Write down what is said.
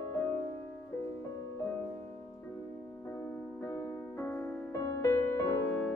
(no speech)